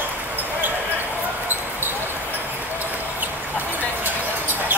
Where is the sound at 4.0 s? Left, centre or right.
Right.